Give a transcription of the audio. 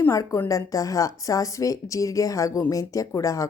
ಮಾಡಿಕೊಂಡಂತಹ ಸಾಸಿವೆ, ಜೀರಿಗೆ ಹಾಗೂ ಮೆಂತ್ಯ ಕೂಡ.